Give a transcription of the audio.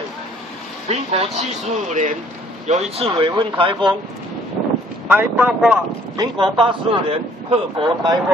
民国75年有一次韦温台风，还包括民国85年贺伯台风。